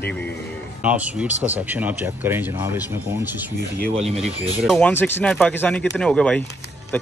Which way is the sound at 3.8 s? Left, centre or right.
Centre.